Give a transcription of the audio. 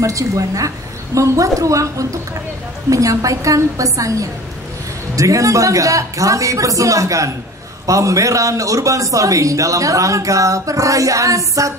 Mercu Buana membuat ruang untuk menyampaikan pesannya. Dengan bangga kami persembahkan pameran Urban Storming dalam rangka perayaan.